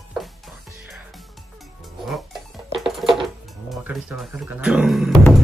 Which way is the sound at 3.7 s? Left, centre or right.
Centre.